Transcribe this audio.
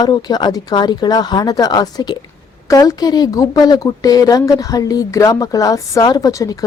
ಆರೋಗ್ಯ ಅಧಿಕಾರಿಗಳ ಹಣದ ಆಸೆಗೆ ಕಲ್ಕೆರೆ, ಗುಬ್ಬಲಗುಟ್ಟೆ, ರಂಗನಹಳ್ಳಿ ಗ್ರಾಮಗಳ ಸಾರ್ವಜನಿಕರು.